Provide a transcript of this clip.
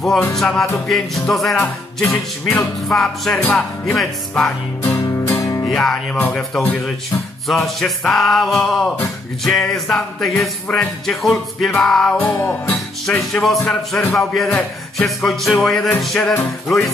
Włączam, a tu 5-0, 10 minut trwa przerwa i mecz z bani. Ja nie mogę w to uwierzyć, co się stało. Gdzie jest Dante, gdzie jest Fred, gdzie Hulk z Bilbao? Szczęście, bo Oskar przerwał biedę, się skończyło 1-7. Luis.